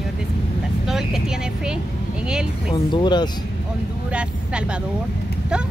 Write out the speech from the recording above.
De Esquipulas. Todo el que tiene fe en él, pues, Honduras. Honduras, Salvador, todo.